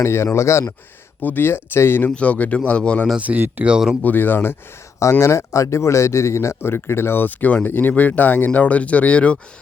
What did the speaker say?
കാണിക്കാനുള്ള കാരണം. പുതിയ ചെയിനും സോക്കറ്റും അതുപോലെ തന്നെ സീറ്റ് കവറും പുതിയതാണ്. അങ്ങനെ അടിപൊളിയായിട്ടിരിക്കുന്ന ഒരു കിടിലോസ്കി വണ്ടി. ഇനിയിപ്പോൾ ഈ ടാങ്കിന്റെ അവിടെ ഒരു ചെറിയൊരു